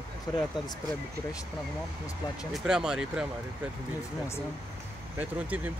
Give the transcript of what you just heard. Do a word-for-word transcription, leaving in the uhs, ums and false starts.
Părerea ta despre București până acum, cum îți place? E prea mare, e prea mare pentru mine. E frumos, pentru, pentru un tip din.